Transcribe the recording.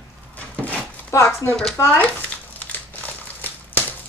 Box number 5.